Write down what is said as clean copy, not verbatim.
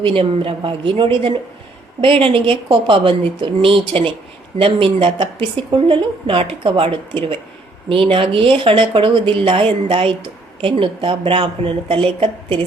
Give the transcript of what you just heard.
ವಿನಮ್ರವಾಗಿ ನುಡಿದನು. ಬೇಡನಿಗೆ ಕೋಪ ಬಂದಿತು. ನೀಚನೆ, ನಮ್ಮಿಂದ ತಪ್ಪಿಸಿಕೊಳ್ಳಲು ನಾಟಕವಾಡುತ್ತಿರುವೆ. ನೀನಾಗಿಯೇ ಹಣ ಕೊಡುವುದಿಲ್ಲ ಎಂದಾಯಿತು ಎನ್ನುತ್ತಾ ಬ್ರಾಹ್ಮಣನ ತಲೆ ಕತ್ತರಿಸಿ.